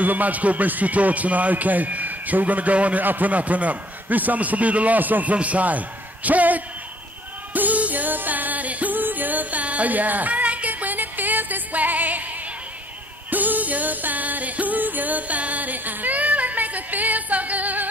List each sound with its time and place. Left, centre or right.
0.0 s speech: right
5.3 s a man's voice: right
7.5 s music: right